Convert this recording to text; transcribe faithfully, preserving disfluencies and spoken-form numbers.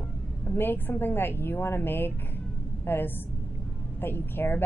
Make something that you wanna make that is that you care about.